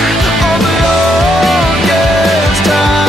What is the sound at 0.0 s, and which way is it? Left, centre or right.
Music, centre.